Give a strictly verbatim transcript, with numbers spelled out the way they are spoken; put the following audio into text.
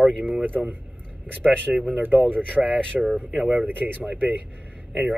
Arguing with them, especially when their dogs are trash or, you know, whatever the case might be, and you're